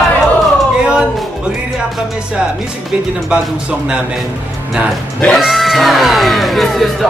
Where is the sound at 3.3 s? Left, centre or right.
Centre.